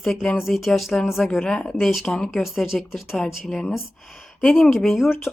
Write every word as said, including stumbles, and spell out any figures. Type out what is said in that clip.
İsteklerinize, ihtiyaçlarınıza göre değişkenlik gösterecektir tercihleriniz. Dediğim gibi yurt.